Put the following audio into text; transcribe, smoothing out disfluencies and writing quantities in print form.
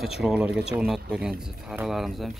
Chiroqlargacha o'rnatib qo'ygan, faralarimiz ham.